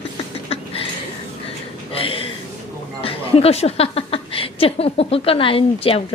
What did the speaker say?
Nkauj Sua, tsis muaj koj na ntsia.